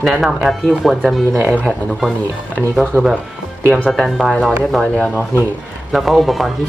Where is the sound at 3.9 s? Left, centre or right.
Centre.